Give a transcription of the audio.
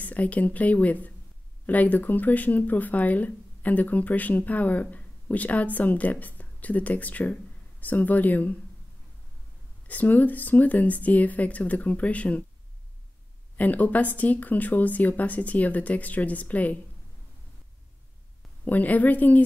I can play with, like the compression profile and the compression power, which add some depth to the texture, some volume. Smooth smoothens the effect of the compression, and opacity controls the opacity of the texture display. When everything is